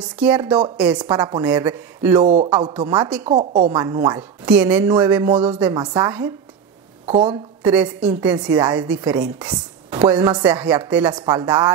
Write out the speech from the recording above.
Izquierdo es para ponerlo automático o manual. Tiene 9 modos de masaje con 3 intensidades diferentes. Puedes masajearte la espalda.